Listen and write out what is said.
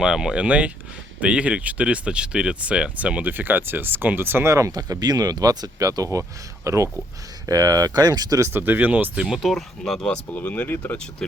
Маємо NA TY404C. Це модифікація з кондиціонером та кабіною 25-го року. КМ490 мотор на 2,5 літра, 4.